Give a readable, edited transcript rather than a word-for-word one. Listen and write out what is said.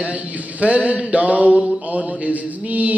And he fell down on his knees.